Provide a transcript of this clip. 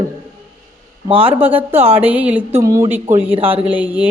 மார்பகத்து ஆடையை இழுத்து மூடிக் கொள்கிறார்களே.